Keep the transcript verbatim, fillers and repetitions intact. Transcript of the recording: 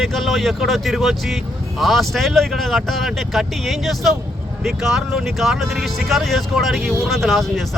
ఎక్కడో తిరిగి వచ్చి ఆ స్టైల్లో ఇక్కడ కట్టాలంటే కట్టి ఏం చేస్తావు? నీ కార్లు నీ కార్లు తిరిగి షికారు చేసుకోవడానికి ఈ ఊరినంతా నాశనం చేస్తావు.